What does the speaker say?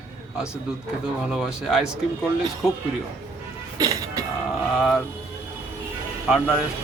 আছে, দুধ খেতেও ভালোবাসে। Ice cream cold drinks খুব প্রিয়। আর ঠান্ডা।